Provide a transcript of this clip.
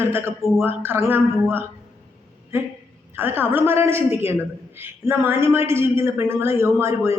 അടുത്തൊക്കെ പോവുക, കറങ്ങാൻ പോവുക, അതൊക്കെ അവളുമാരാണ് ചിന്തിക്കേണ്ടത്. എന്നാൽ മാന്യമായിട്ട് ജീവിക്കുന്ന പെണ്ണുങ്ങളെ യവന്മാർ പോയി.